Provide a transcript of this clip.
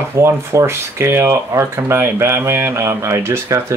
1/4 scale Arkham Knight Batman. I just got this.